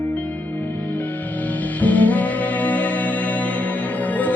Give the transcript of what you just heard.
(no speech)